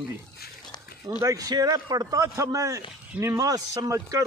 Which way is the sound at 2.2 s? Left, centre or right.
Right.